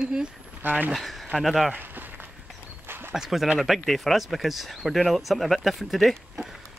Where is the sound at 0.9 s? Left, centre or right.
Centre.